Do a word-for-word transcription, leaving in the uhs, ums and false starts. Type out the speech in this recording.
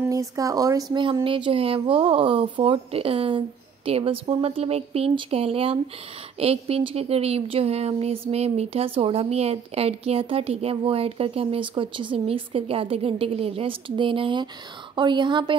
हमने इसका और इसमें हमने जो है वो four table spoon, मतलब एक पिंच कह लें हम, एक पिंच के करीब जो है हमने इसमें मीठा सोडा भी ऐड, ऐड किया था, ठीक है। वो ऐड करके हमें इसको अच्छे से मिक्स करके आधे घंटे के लिए रेस्ट देना है। और यहाँ पे।